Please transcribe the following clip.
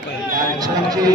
Bal chwrangchi.